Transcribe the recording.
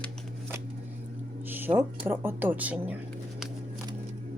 Що про оточення?